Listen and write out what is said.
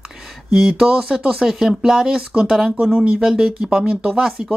Y todos estos ejemplares contarán con un nivel de equipamiento básico.